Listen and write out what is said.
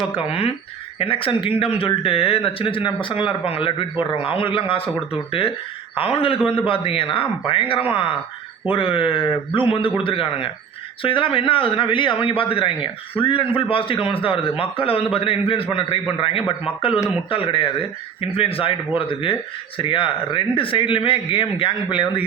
பக்கம் என்எக்ஸ்என் கிங்டம் சொல்லிட்டு இந்த சின்ன சின்ன பசங்களாம் இருப்பாங்கல்ல ட்வீட் போடுறவங்க, அவங்களுக்குலாம் காசை கொடுத்து விட்டு அவங்களுக்கு வந்து பார்த்தீங்கன்னா பயங்கரமாக ஒரு ப்ளூம் வந்து கொடுத்துருக்கானுங்க. ஸோ இதெல்லாம் என்ன ஆகுதுன்னா வெளியே அவங்க பார்த்துக்கிறாங்க. Full and full positive comments தான் வருது. மக்களை வந்து பார்த்தீங்கன்னா இன்ஃப்ளூயன்ஸ் பண்ண ட்ரை பண்ணுறாங்க. பட் மக்கள் வந்து முட்டாள் கிடையாது இன்ஃப்ளூயன்ஸ் ஆகிட்டு போகிறதுக்கு, சரியா? ரெண்டு சைட்லையுமே game gang play வந்து.